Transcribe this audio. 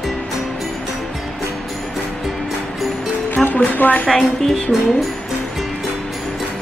Tapos, kuha tayong tissue.